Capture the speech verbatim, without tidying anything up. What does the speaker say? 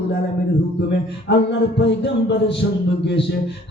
আলামিনের হুকুমে আল্লাহর পয়গম্বরের সম্মুখে এসে।